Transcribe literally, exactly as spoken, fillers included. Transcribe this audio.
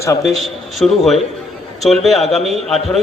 ছাব্বিশ শুরু হয়ে চলবে আগামী আঠারোই।